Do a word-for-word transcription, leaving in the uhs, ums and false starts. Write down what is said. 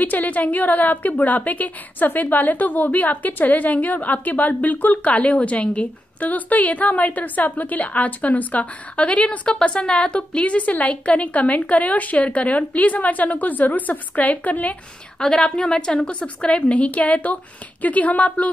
चले जाएंगे और अगर आपके बुढ़ापे के सफेद बाल हैं तो वो भी आपके चले जाएंगे और आपके बाल बिल्कुल काले हो जाएंगे। तो दोस्तों ये था हमारी तरफ से आप लोग के लिए आज का नुस्खा। अगर ये नुस्खा पसंद आया तो प्लीज इसे लाइक करें, कमेंट करें और शेयर करें और प्लीज हमारे चैनल को जरूर सब्सक्राइब कर लें अगर आपने हमारे चैनल को सब्सक्राइब नहीं किया है तो, क्योंकि हम आप लोग।